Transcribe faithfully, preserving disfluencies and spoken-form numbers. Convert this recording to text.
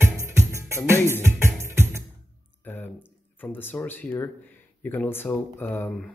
Amazing. Um, from the source here, you can also um,